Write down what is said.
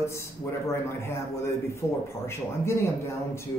Whatever I might have, whether it be full or partial, I'm getting them down to